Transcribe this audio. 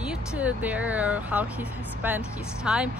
Lived there, how he spent his time.